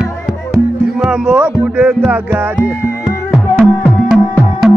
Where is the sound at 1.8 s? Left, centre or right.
Centre.